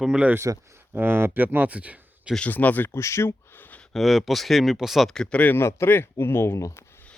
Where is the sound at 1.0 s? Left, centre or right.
Right.